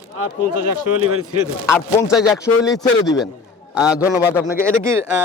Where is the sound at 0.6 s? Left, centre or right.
Right.